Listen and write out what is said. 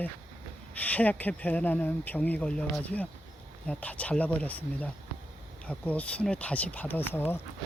하얗게 변하는 병이 걸려가지고 그냥 다 잘라버렸습니다. 갖고 순을 다시 받아서.